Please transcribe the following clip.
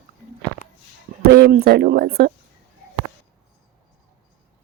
प्रेम जणू माझं.